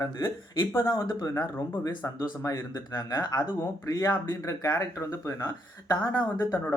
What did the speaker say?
மறந்து இப்பதான் வந்து பார்த்தீங்கன்னா ரொம்பவே சந்தோஷமா இருந்துட்டு இருந்தாங்க. அதுவும் பிரியா அப்படின்ற கேரக்டர் வந்து பார்த்தீங்கன்னா தானா வந்து தன்னோட